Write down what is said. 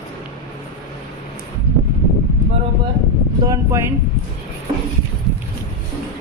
बरोबर 2.